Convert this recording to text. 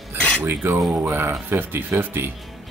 That we go 50-50.